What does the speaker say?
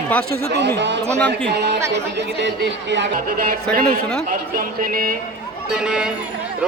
First হয়েছে তুমি, তোমার নাম কি? সেকেন্ড হয়েছে না? অষ্টম শ্রেণী।